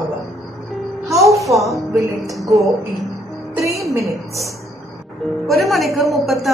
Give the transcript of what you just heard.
How far will it go in 3 minutes? 1 മണിക്കൂർ 36.